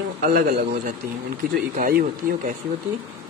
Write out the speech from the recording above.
अलग अलग हो जाती हैं। उनकी जो इकाई होती है वो कैसी होती है?